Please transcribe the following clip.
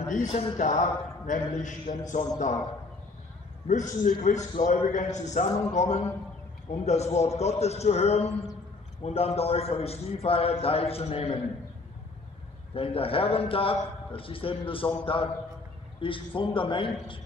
An diesem Tag, nämlich dem Sonntag, müssen die Christgläubigen zusammenkommen, um das Wort Gottes zu hören und an der Eucharistiefeier teilzunehmen. Denn der Herrentag, das ist eben der Sonntag, ist Fundament.